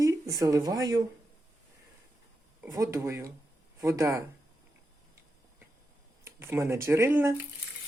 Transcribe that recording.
І заливаю водою. Вода в мене джерельна.